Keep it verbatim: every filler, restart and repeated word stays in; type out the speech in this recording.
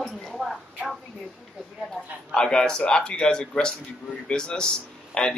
Alright guys, so after you guys aggressively grew your business and